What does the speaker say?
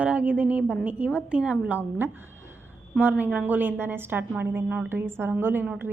ಆಗಿದ್ದೀನಿ. ಬನ್ನಿ, ಇವತ್ತಿನ ವ್ಲಾಗ್ನ ಮಾರ್ನಿಂಗ್ ರಂಗೋಲಿಯಿಂದನೇ ಸ್ಟಾರ್ಟ್ ಮಾಡಿದ್ದೀನಿ ನೋಡಿರಿ. ಸೊ ರಂಗೋಲಿ ನೋಡ್ರಿ.